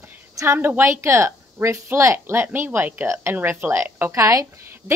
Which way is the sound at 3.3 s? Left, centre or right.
Right.